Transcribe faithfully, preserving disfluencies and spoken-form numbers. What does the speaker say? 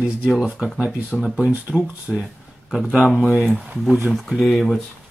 Сделав, как написано по инструкции, когда мы будем вклеивать.